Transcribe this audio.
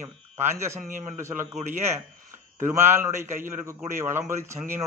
பாஞ்சசன்னியம் என்று சொல்லக்கூடிய திருமாலினுடைய கையில் இருக்கக்கூடிய வலம்புரி சங்கினுடைய.